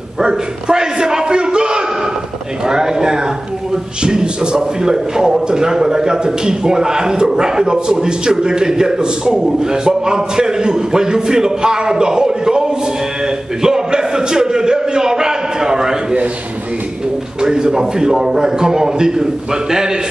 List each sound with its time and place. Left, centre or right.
0.2 s a sound: right
2.6 s a man's voice: right
17.4 s a man's voice: right